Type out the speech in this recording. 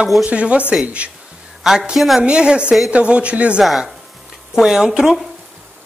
A gosto de vocês. Aqui na minha receita eu vou utilizar coentro.